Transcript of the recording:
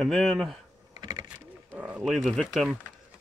And then lay the victim.